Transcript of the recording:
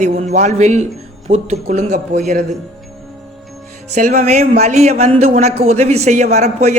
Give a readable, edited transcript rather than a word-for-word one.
உன் வாழ்வில் பூத்து குலுங்கப் போகிறது. செல்வமே, வலிய வந்து உனக்கு உதவி செய்ய வரப்போகிற.